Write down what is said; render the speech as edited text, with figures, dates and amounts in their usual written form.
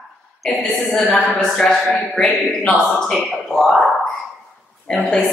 If this is enough of a stretch for you, great. You can also take a block and place